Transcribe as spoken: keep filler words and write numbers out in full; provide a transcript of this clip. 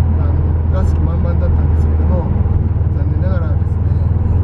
あの出す気満々だったんですけども、残念ながらですね。